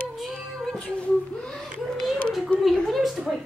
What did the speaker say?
Девочка, девочка моя, будем с тобой?